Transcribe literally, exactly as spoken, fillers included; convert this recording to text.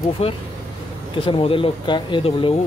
Woofer, que es el modelo K E W.